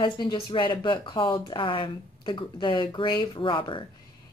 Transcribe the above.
Husband just read a book called The Grave Robber.